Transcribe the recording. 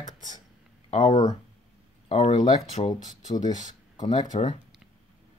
Our electrode to this connector.